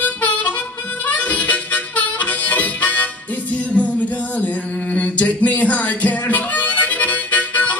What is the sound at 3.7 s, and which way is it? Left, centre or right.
Music, left.